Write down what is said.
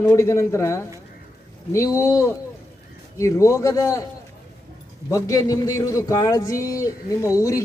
ನೋಡಿದ ನಂತರ ನೀವು ಈ ರೋಗದ ಬಗ್ಗೆ ನಿಮ್ದು ಇರುವುದು ಕಾಳಜಿ, ನಿಮ್ಮ ಊರಿಗೆ.